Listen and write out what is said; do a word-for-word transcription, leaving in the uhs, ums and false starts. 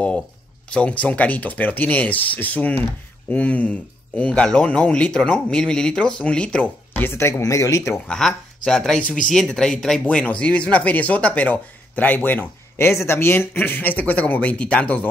Son, son caritos, pero tiene, es, es un, un, un galón, ¿no? Un litro, ¿no? Mil mililitros, un litro. Y este trae como medio litro, ajá. O sea, trae suficiente, trae, trae bueno. Sí, es una feriezota, pero trae bueno. Este también, este cuesta como veintitantos dólares.